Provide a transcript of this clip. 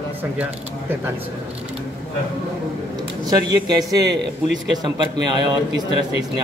संख्या 43 पर। सर, ये कैसे पुलिस के संपर्क में आया और किस तरह से इसने?